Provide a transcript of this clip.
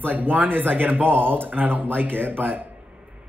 Like, one is I get involved and I don't like it, but